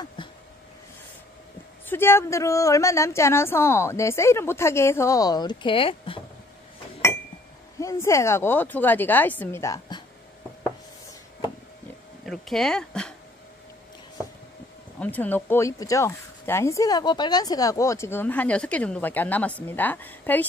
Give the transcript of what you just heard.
수제화분들은 얼마 남지 않아서 네, 세일을 못하게 해서 이렇게 흰색하고 두 가지가 있습니다. 이렇게 엄청 높고 이쁘죠? 자, 흰색하고 빨간색하고 지금 한 6개 정도밖에 안 남았습니다.